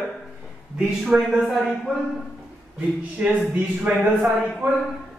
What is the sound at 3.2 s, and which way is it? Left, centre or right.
Speech, centre.